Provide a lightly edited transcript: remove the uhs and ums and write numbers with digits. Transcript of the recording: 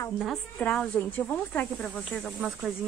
Nastral, gente, eu vou mostrar aqui pra vocês algumas coisinhas.